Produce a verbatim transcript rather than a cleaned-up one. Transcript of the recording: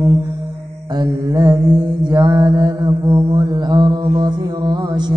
الذي جعل لكم الأرض فراشا.